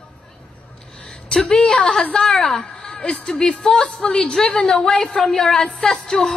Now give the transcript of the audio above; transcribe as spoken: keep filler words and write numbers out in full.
To be a Hazara is to be forcefully driven away from your ancestral.